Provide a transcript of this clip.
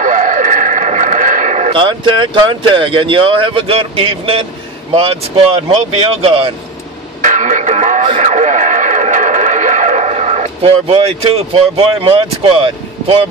Contact, contact, and y'all have a good evening. Mod Squad, Mobile gone. Mr. Mod Squad. Poor boy 2, poor boy Mod Squad. Poor